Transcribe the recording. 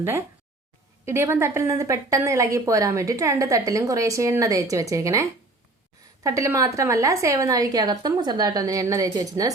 ഇടിയപ്പം തട്ടിൽ നിന്ന് പെട്ടെന്ന് ഇളകി പോരാൻ വേണ്ടിയിട്ട് രണ്ട് തട്ടിലും കുറേശ്ശെ എണ്ണ തേച്ച് വെച്ചേക്കണേ. തട്ടിൽ മാത്രമല്ല സേവനാഴിക്കകത്തും ചെറുതായിട്ടൊന്ന് എണ്ണ തേച്ച് വെച്ചിരുന്നാൽ.